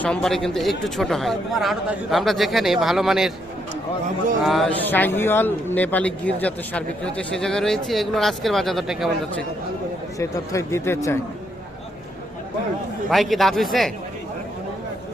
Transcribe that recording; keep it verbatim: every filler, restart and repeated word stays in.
সোমবারে কিন্তু একটু ছোট হয়। তো আমরা যেখানে ভালো মানের আহ, শাহিওয়াল নেপালি গির জাতের সার বিক্রি হচ্ছে সে জায়গায় রয়েছে। এগুলোর আজকের বাজার দরটা কেমন যাচ্ছে সেই তথ্যই দিতে চাই। ভাই, কি দাঁত হয়েছে?